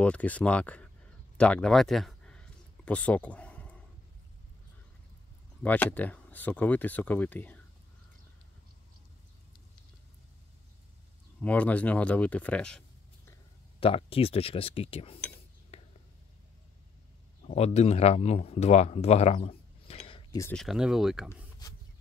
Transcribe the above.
Солодкий смак. Так, давайте по соку. Бачите, соковитий, соковитий. Можна з нього давити фреш. Так, кісточка скільки? 1 грам, ну, 2 грами. Кісточка невелика.